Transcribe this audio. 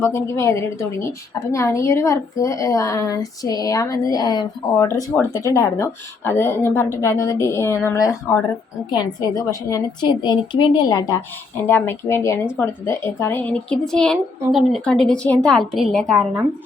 എനിക്ക് വേദന എടുത്തു തുടങ്ങി. അപ്പം ഞാൻ ഈ ഒരു വർക്ക് ചെയ്യാമെന്ന് ഓർഡർ കൊടുത്തിട്ടുണ്ടായിരുന്നു. അത് ഞാൻ പറഞ്ഞിട്ടുണ്ടായിരുന്നു, അത് നമ്മൾ ഓർഡർ ക്യാൻസൽ ചെയ്തു. പക്ഷേ ഞാൻ ചെയ്ത് എനിക്ക് വേണ്ടിയല്ല കേട്ടോ, എന്റെ അമ്മയ്ക്ക് വേണ്ടിയാണ് കൊടുത്തത്. കാരണം എനിക്കിത് ചെയ്യാൻ കണ്ടിന്യൂ ചെയ്യാൻ താല്പര്യമില്ല. കാരണം.